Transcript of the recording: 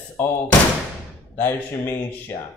Oh, that is your main chef.